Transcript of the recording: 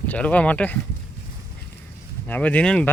ચરવા માટે. આ બધીને.